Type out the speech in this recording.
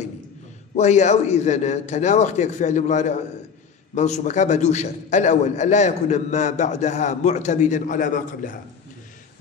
وهي أو إذن تنا وقتك فعل مضارع منصوبك بدو شرط. الأول ألا يكون ما بعدها معتمدا على ما قبلها.